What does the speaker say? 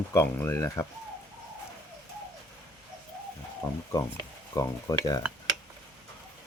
กล่องเลยนะครับ พร้อมกล่องกล่องก็จะ